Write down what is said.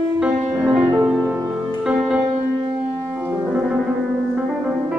(no speech)